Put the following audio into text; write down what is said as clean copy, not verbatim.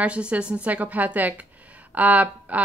Narcissist and psychopathic